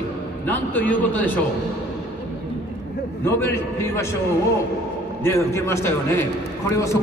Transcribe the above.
なんということでしょう。ノーベル平和賞を、ね、受けましたよね。これはそ